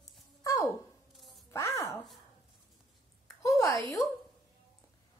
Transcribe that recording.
Oh, wow. Who are you?